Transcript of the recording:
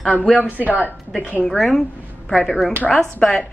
We obviously got the king room, private room for us, but